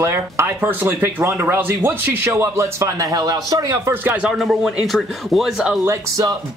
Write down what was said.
Flair. I personally picked Ronda Rousey. Would she show up? Let's find the hell out. Starting out first, guys, our number one entrant was Alexa